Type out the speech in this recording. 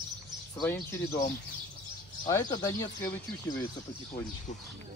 Своим чередом. А это донецкая вычухивается потихонечку.